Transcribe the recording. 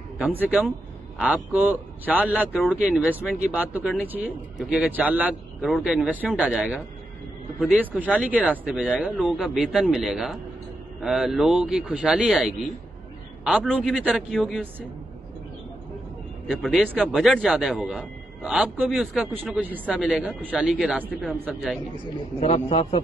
कम से कम आपको 4 लाख करोड़ के इन्वेस्टमेंट की बात तो करनी चाहिए, क्योंकि अगर 4 लाख करोड़ का इन्वेस्टमेंट आ जाएगा तो प्रदेश खुशहाली के रास्ते पे जाएगा, लोगों का वेतन मिलेगा, लोगों की खुशहाली आएगी, आप लोगों की भी तरक्की होगी उससे। जब प्रदेश का बजट ज्यादा होगा तो आपको भी उसका कुछ न कुछ हिस्सा मिलेगा, खुशहाली के रास्ते पे हम सब जाएंगे। सर, आप साफ साफ।